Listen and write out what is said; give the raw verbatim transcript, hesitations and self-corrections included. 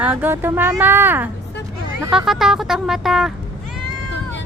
Ah, go to mama. Nakakatakot ang mata.